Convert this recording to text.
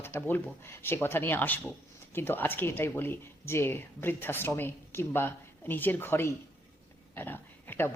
কথাটা বলবো, সে কথা নিয়ে আসবো। কিন্তু আজকে এটাই বলি যে বৃদ্ধাশ্রমে কিংবা নিজের ঘরেই একটা।